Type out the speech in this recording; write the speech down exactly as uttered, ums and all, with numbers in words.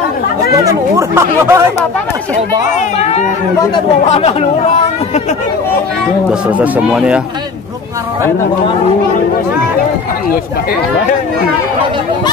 Udah selesai semuanya ya.